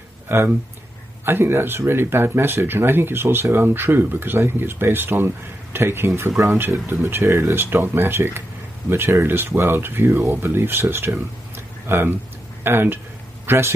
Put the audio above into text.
I think that's a really bad message, and I think it's also untrue, because I think it's based on taking for granted the materialist, dogmatic, materialist worldview or belief system, and dressing